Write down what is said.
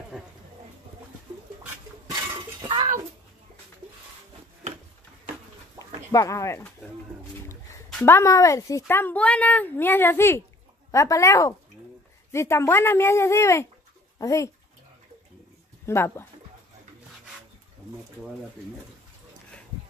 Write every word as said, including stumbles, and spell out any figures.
Vamos a ver. Vamos a ver, si están buenas, me hace así. Va para lejos. Si están buenas, me hace así, ve. Así. Va pues. Vamos a probarla primero.